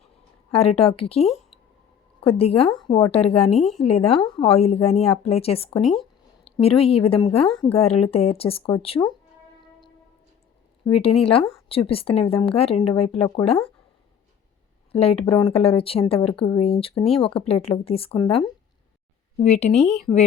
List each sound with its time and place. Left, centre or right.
0.5 s a woman's voice: left
3.5 s speech: centre
3.8 s a woman's voice: left
5.8 s speech: centre
6.4 s a woman's voice: left
10.8 s a woman's voice: left
14.9 s a woman's voice: left
19.7 s speech: centre